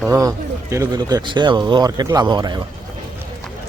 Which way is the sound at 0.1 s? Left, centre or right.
Centre.